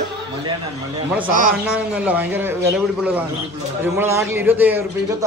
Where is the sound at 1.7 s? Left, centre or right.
Centre.